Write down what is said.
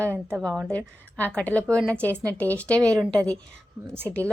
ఎంత బాగుంటుంది. ఆ కట్టెల పొయ్యి చేసిన టేస్టే వేరుంటుంది సిటీలో.